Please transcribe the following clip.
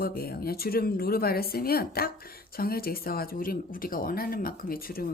방법이에요. 그냥 주름 로르바를 쓰면 딱 정해져 있어가지고 우리가 원하는 만큼의 주름을.